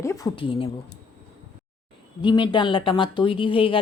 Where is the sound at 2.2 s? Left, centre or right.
Centre.